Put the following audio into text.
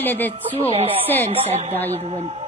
Ad ttuɣ ussan sɛeddaɣ yid-wen.